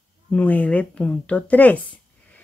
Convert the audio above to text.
9.3.